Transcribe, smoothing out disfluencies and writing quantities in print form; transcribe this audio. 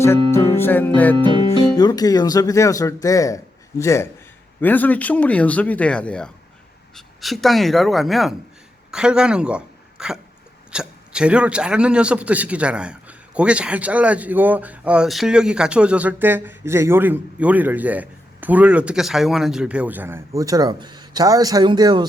셋, 둘, 셋, 넷, 둘 이렇게 연습이 되었을 때 이제 왼손이 충분히 연습이 돼야 돼요. 식당에 일하러 가면 칼 가는 거, 재료를 자르는 연습부터 시키잖아요. 그게 잘 잘라지고 실력이 갖추어졌을 때 이제 요리를 이제 불을 어떻게 사용하는지를 배우잖아요. 그것처럼 잘 사용되어.